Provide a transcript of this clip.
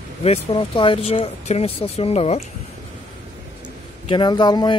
Westbahnhof'ta ayrıca tren istasyonu da var. Genelde Almanya.